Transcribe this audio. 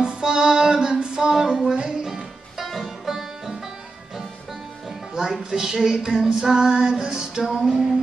Far than far away, like the shape inside the stone.